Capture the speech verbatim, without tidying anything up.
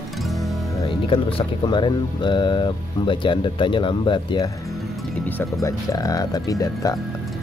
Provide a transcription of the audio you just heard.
Nah, ini kan rusaknya kemarin eh, pembacaan datanya lambat ya, jadi bisa kebaca tapi data.